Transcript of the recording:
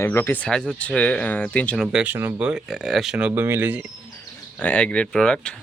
এই ব্লকটির সাইজ হচ্ছে 390 190 190 মিলি, এক গ্রেড প্রোডাক্ট।